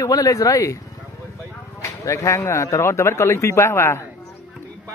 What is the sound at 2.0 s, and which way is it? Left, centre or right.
Speech, left.